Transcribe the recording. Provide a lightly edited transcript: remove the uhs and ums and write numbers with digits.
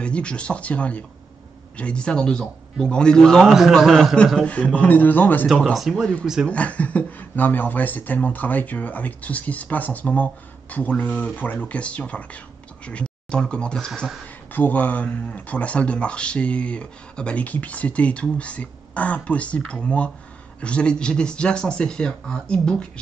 Dit que je sortirais un livre. J'avais dit ça dans 2 ans. Bon, bah on est 2 ans, bon bah voilà. On est 2 ans, bah c'est trop tard. Encore 6 mois du coup, c'est bon. Non, mais en vrai, c'est tellement de travail qu'avec tout ce qui se passe en ce moment pour la location, enfin, putain, je dans le commentaire, c'est pour ça, pour la salle de marché, bah, l'équipe ICT et tout, c'est impossible pour moi. J'étais déjà censé faire un e-book.